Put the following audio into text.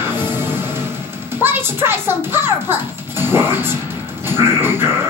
Why don't you try some Powerpuff? What? Little girl?